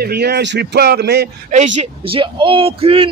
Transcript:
Rien, je suis pas armé et j'ai aucune.